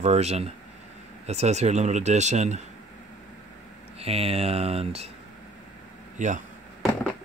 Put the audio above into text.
Version. It says here limited edition, and yeah.